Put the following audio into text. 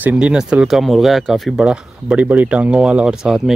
सिंधी नस्ल का मुर्गा है, काफ़ी बड़ा, बड़ी बड़ी टांगों वाला और साथ में।